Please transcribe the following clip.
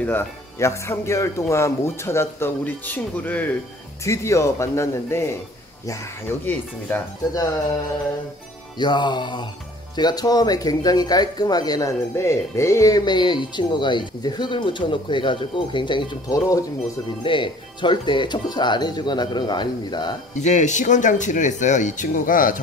약 3개월 동안 못 찾았던 우리 친구를 드디어 만났는데, 야, 여기에 있습니다. 짜잔. 야, 제가 처음에 굉장히 깔끔하게 해놨는데 매일매일 이 친구가 이제 흙을 묻혀놓고 해가지고 굉장히 좀 더러워진 모습인데 절대 청소를 안 해주거나 그런 거 아닙니다. 이제 시건장치를 했어요. 이 친구가.